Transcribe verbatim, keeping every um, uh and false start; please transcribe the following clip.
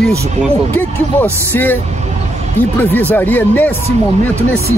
O que que você improvisaria nesse momento, nesse